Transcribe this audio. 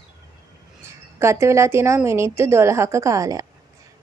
ගත වෙලා තියෙනවා මිනිත්තු 12ක කාලයක්.